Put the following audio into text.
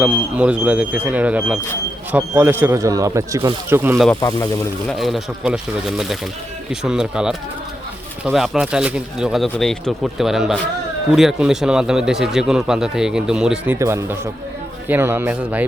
মরিচগুলো দেখতেছেন, এটা হলো আপনার সব কোলেস্টেরলের জন্য, আপনার চিকন চোখমুন্দা বা পাবনা যে মরিচগুলো, এগুলো সব কোলেস্টেরলের জন্য। দেখেন কি সুন্দর কালার। তবে আপনারা চাইলে কিন্তু যোগাযোগ করে স্টোর করতে পারেন বা কুরিয়ার কন্ডিশনের মাধ্যমে দেশের যে কোনো প্রান্ত থেকে কিন্তু মরিচ নিতে পারেন দর্শক। কেননা মেসেজ ভাই।